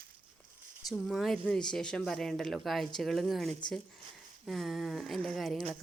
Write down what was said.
ചുമ്മാ ഇരുന്ന് വിശേഷം പറയണ്ടല്ലോ, കാഴ്ചകളും കാണിച്ച് എന്റെ കാര്യങ്ങളൊക്കെ.